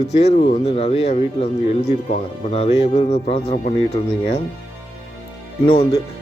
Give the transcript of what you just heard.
தேர்வு வந்து நிறைய வீட்டில் வந்து எழுதியிருப்பாங்க. இப்போ நிறைய பேர் வந்து பிரார்த்தனை பண்ணிக்கிட்டு இருந்தீங்க. இன்னும் வந்து.